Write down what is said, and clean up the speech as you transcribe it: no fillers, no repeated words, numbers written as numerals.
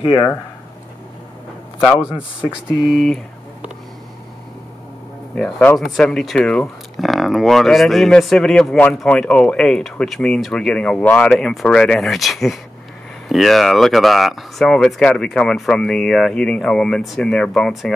Here, 1060, yeah, 1072. And what is and an emissivity of 1.08, which means we're getting a lot of infrared energy. Yeah, look at that. Some of it's got to be coming from the heating elements in there bouncing